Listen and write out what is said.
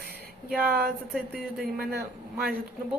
Я за цей тиждень мене майже тут не було.